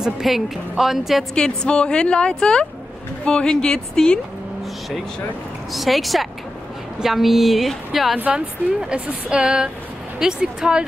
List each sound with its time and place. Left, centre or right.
0.0 s speech: centre
1.3 s a woman's voice: centre
5.7 s speech: centre
8.4 s speech: centre